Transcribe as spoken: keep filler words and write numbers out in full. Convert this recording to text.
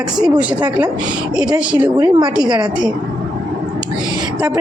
বসে থাকলাম। এটা শিলিগুড়ির মাটিগাড়াতে। তারপরে।